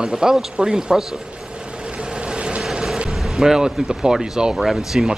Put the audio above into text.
But that looks pretty impressive. Well, I think the party's over. I haven't seen much.